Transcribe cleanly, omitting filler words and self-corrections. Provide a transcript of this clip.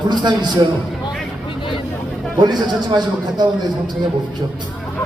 블루스타임 있어요. 멀리서 찾지 마시고 가까운 데서 한번 찾아보십시오.